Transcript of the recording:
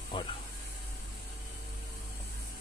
Oro.